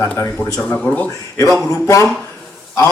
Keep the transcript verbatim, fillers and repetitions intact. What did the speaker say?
গানটা আমি পরিচালনা করব এবং রূপম।